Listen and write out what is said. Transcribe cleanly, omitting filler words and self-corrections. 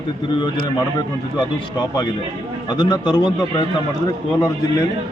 ತಿರುವು ಯೋಜನೆ ಮಾಡಬೇಕು ಅಂತಿದ್ದು ಅದು ಸ್ಟಾಪ್ ಆಗಿದೆ. ಅದನ್ನು ತರುವಂಥ ಪ್ರಯತ್ನ ಮಾಡಿದ್ರೆ ಕೋಲಾರ ಜಿಲ್ಲೆಯಲ್ಲಿ.